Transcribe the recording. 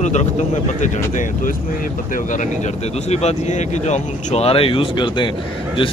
दरख्तों में पत्ते झड़ते हैं तो इसमें ये पत्ते वगैरह नहीं झड़ते। दूसरी बात ये है कि जो हम छुहारे यूज़ करते हैं, जिस